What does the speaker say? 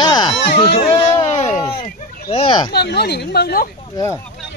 เบิ่งดูนี่ เบิ่งดู เออ